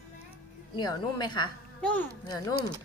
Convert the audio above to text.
เหนียวนุ่มไหมคะ นุ่ม เหนียวนุ่ม